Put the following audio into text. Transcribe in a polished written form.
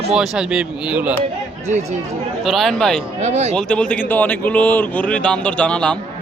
বয়স আসবে এগুলা। জি জি জি। তো রায়ন ভাই, হ্যাঁ ভাই। বলতে বলতে কিন্তু অনেকগুলো গরুর দাম দর জানালাম।